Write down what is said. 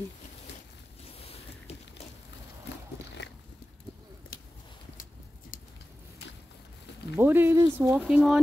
Bodin is walking on.